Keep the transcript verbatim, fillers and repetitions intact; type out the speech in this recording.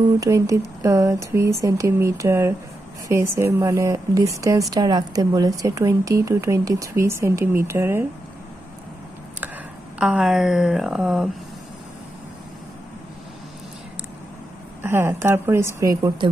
Twenty three centimetre ফেসের মানে ডিস্টেন্সটা রাখতে বলেছে twenty two twenty three সেন্টিমিটারের। আর হ্যাঁ, তারপরে স্প্রে করতে।